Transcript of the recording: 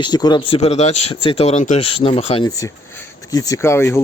Коробці передач, цей Тауран теж на механіці. Такий цікавий.